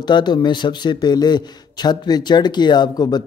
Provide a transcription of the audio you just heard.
तो मैं सबसे पहले छत पे चढ़ के आपको बता।